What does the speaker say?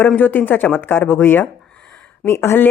परमज्योतींचा चमत्कार बघूया. मी अहल्या.